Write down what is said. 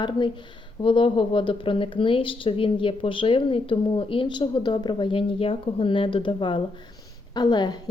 Гарний, вологоводопроникний, що він є поживний, тому іншого добрива я ніякого не додавала. Але